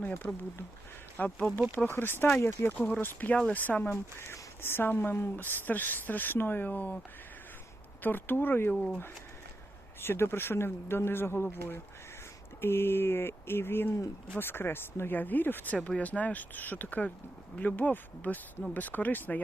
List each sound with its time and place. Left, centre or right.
0.0 s speech: left
1.9 s speech: left
4.3 s speech: left
8.0 s speech: left
8.7 s speech: centre
10.0 s speech: left
16.0 s speech: left